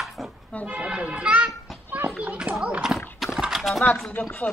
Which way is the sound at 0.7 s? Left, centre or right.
Centre.